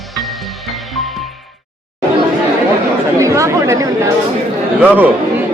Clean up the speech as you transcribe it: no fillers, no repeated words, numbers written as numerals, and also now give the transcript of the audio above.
വിവാഹം ഉടനെ ഉണ്ടാവും. വിവാഹോ?